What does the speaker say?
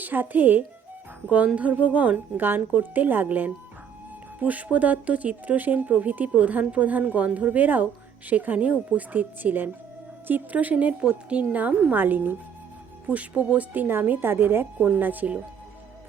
সাথে গন্ধর্বগণ গান করতে লাগলেন। পুষ্পদত্ত, চিত্রসেন প্রভৃতি প্রধান প্রধান গন্ধর্বেরাও সেখানে উপস্থিত ছিলেন। চিত্রসেনের পত্নীর নাম মালিনী। পুষ্পবস্তী নামে তাদের এক কন্যা ছিল।